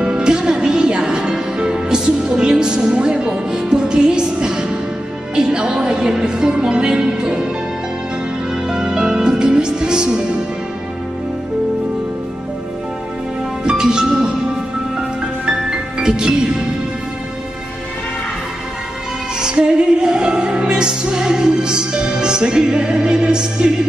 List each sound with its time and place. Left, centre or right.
0.0 s music: centre
8.6 s music: centre
13.7 s music: centre
19.4 s music: centre